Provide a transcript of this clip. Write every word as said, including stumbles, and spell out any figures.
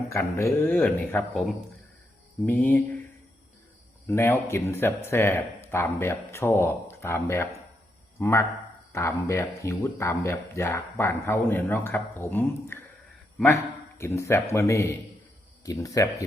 กันเด้อนี่ครับผม มี แนวกินแซ่บๆตามแบบชอบ ตามแบบ มักตามแบบหิวตามแบบอยากบ้านเฮาเนี่ยเนาะครับผม มากินแซ่บมื้อนี้ กินแซ่บกิน